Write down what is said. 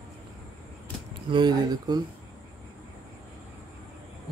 এই যে দেখুন।